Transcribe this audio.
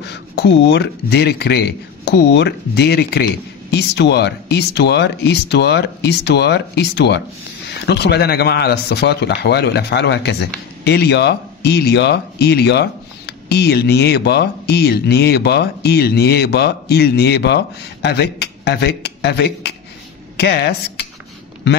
Cour de récré, cour de récré. Histoire, histoire, histoire, histoire, histoire. ندخل بعدين يا جماعة على الصفات والأحوال والأفعال وهكذا. Il y a, il y a, il y a. Il n'y a pas, il n'y a pas, il n'y a pas, il n'y a pas. Avec, avec, avec. Casque.